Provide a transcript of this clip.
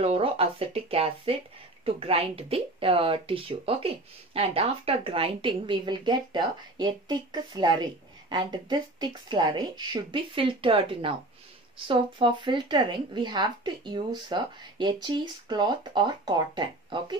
Chloroacetic acid to grind the tissue. Okay, and after grinding we will get a thick slurry, and this thick slurry should be filtered now. So for filtering we have to use a cheesecloth or cotton. Okay.